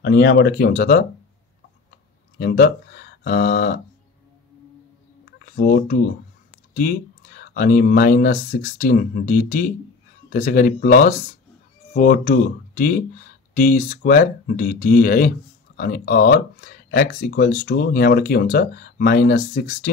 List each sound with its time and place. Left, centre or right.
0.0 s speech: left
2.3 s speech: left
5.4 s speech: left